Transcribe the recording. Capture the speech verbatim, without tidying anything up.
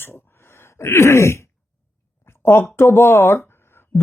October.